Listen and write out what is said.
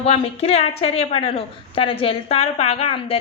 మిక్కిలి ఆశ్చర్యపడెను. తన జల్తారు పాగా అందరి.